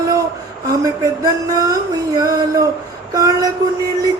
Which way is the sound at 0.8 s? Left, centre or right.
Centre.